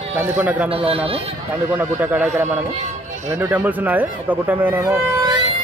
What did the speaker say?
కందికొండ గ్రామంలో ఉన్నాము. కందికొండ గుట్ట కాడ ఇక్కడ మనము రెండు టెంపుల్స్ ఉన్నాయి. ఒక గుట్ట మీదనేమో